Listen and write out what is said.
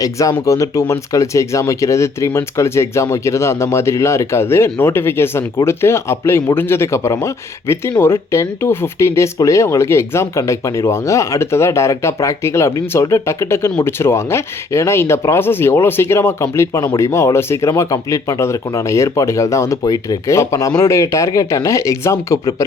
எக்ஸாமுக்கு வந்து 2 மந்த்ஸ் கழிச்சு எக்ஸாம் வைக்கிறது, 3 மந்த்ஸ் கழிச்சு எக்ஸாம் வைக்கிறது, அந்த மாதிரிலாம் இருக்காது. நோட்டிஃபிகேஷன் கொடுத்து அப்ளை முடிஞ்சதுக்கப்புறமா வித்தின் ஒரு 10 to 15 டேஸ்க்குள்ளேயே உங்களுக்கு எக்ஸாம் கண்டக்ட் பண்ணிடுவாங்க. அடுத்ததாக டேரெக்டாக ப்ராக்டிக்கல் அப்படின்னு சொல்லிட்டு டக்கு டக்குன்னு முடிச்சிருவாங்க. ஏன்னா இந்த ப்ராசஸ் எவ்வளோ சீக்கிரமாக கம்ப்ளீட் பண்ண முடியுமோ அவ்வளோ சீக்கிரமாக கம்ப்ளீட் பண்ணுறதுக்கு உண்டான ஏற்பாடுகள் தான் வந்து போயிட்டுருக்கு. அப்போ நம்மளுடைய டார்கெட் என்ன? எக்ஸாமுக்கு ப்ரிப்பேர்.